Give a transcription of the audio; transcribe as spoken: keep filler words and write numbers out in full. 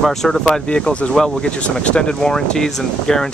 Our certified vehicles as well will get you some extended warranties and guarantees.